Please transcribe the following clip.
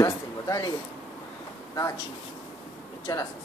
Nastavimo dalje. Znači, večeras sam.